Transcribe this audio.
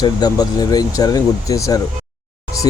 రెడ్డి దంపతులు నిర్వహించారని గుర్తు చేశారు.